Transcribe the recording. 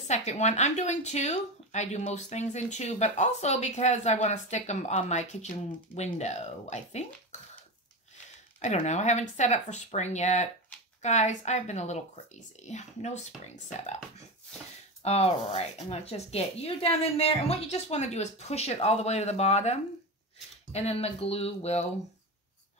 Second one, I'm doing two. I do most things in two, but also because I want to stick them on my kitchen window, I think. I don't know. I haven't set up for spring yet. Guys, I've been a little crazy. No spring setup. All right, and let's just get you down in there. And what you just want to do is push it all the way to the bottom, and then the glue will